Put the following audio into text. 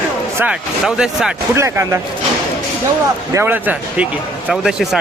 60, 1460. कुठला आहे कांदा? देवळाचा. ठीक आहे, 1460.